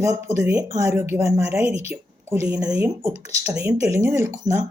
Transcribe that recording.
ഇവർ പൊതുവെ ആരോഗ്യവാന്മാരായിരിക്കും. കുലീനതയും ഉത്കൃഷ്ടതയും തെളിഞ്ഞു നിൽക്കുന്ന.